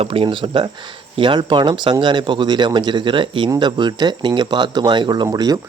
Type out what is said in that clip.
அப்படின்னு சொன்னால் யாழ்ப்பாணம் சங்கானை பகுதியில் அமைஞ்சிருக்கிற இந்த வீட்டை நீங்கள் பார்த்து வாங்கிக்கொள்ள முடியும்.